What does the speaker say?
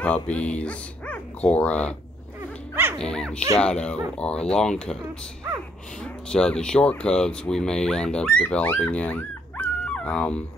Puppies, Cora, and Shadow are long coats. So the short coats we may end up developing in.